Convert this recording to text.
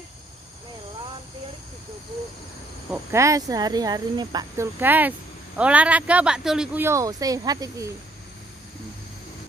Melon tilik gitu, Bu. Kok guys, sehari-hari ini Pak Dul guys. Olahraga Pak Dul iku yo, sehat iki.